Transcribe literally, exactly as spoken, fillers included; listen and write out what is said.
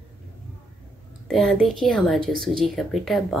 तो यहाँ देखिए हमारा जो सूजी का पिठा।